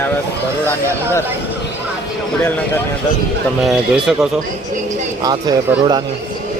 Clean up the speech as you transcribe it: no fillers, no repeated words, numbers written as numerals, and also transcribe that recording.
આવે છે બરોડાની અંદર, ખોડિયારનગરની અંદર. તમે જોઈ શકો છો, આ છે બરોડાની.